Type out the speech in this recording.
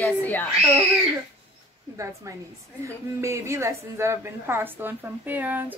Yes, yeah. Oh my God. That's my niece. Maybe lessons that have been passed on from parents.